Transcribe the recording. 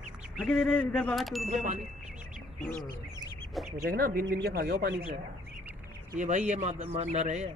आगे इधर भगा, रुक जा। पानी वो देखना, बिन बिन के खा गया वो पानी से। ये भाई ये नर है ये।